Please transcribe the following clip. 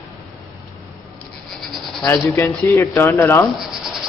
As you can see, it turned around.